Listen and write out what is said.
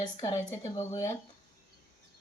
करायचं ते बघूयात.